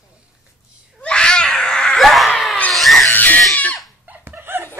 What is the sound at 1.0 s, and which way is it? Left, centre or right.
Baby cry, centre.